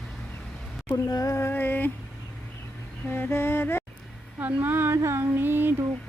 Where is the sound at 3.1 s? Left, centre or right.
Left.